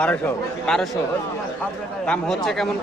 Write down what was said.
1200। 1200। দাম হচ্ছে কেমন?